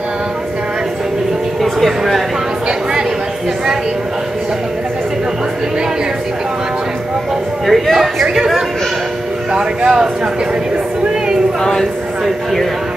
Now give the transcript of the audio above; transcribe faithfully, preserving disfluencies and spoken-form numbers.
No, he's not. He's getting ready. He's getting ready. Let's get ready. Look on this right here so you can watch him. Here he goes. Oh, here he goes. Gotta go. Get ready to swing. Oh, it's so cute.